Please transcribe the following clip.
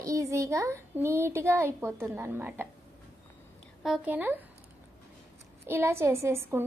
ఈజీగా నీట్గా అయిపోతుంది అనమాట. ఓకేనా? ఇలా చేసేసుకుంటే.